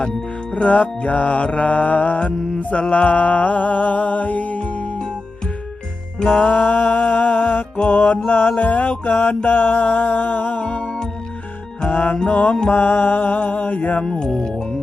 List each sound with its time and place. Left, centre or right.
0.5 s music: left
6.2 s music: left
9.5 s music: left
9.8 s music: left
10.6 s music: left
10.8 s music: centre
11.9 s music: left
14.0 s speech: centre